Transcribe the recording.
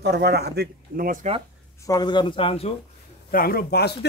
तर्फबाट हार्दिक नमस्कार, स्वागत गर्न चाहन्छु। र हाम्रो वासुदेव।